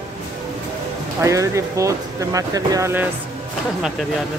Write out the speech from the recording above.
I already bought the materials.